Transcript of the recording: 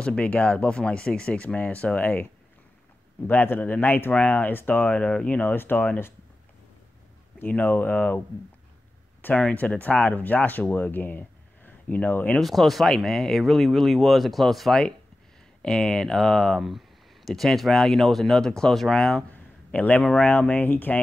Some big guys, both of them like 6'6", man. So, hey, but after the ninth round, it started, you know, it's starting to, you know, turn to the tide of Joshua again. You know, and it was a close fight, man. It really, really was a close fight. And the 10th round, you know, was another close round. 11th round, man, he came.